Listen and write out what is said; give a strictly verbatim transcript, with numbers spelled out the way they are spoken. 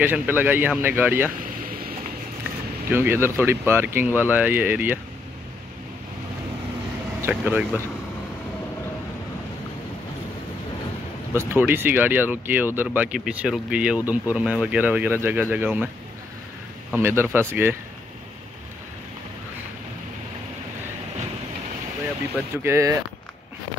Location पे लगाई है हमने गाड़ियाँ, क्योंकि इधर थोड़ी पार्किंग वाला है ये एरिया। चेक करो एक बार, बस थोड़ी सी गाड़ियाँ रुकी है उधर, बाकी पीछे रुक गई है उधमपुर में वगैरह वगैरह जगह जगहों में। हम इधर फंस गए भाई। अभी बज चुके हैं।